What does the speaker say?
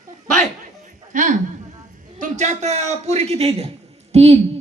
Bye. हा. तुमच्यात पुरी किती आहेत? तीन.